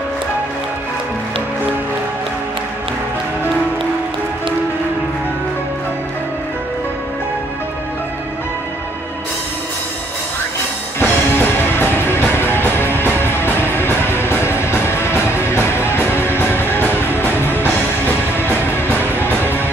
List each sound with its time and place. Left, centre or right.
11.0 s music: left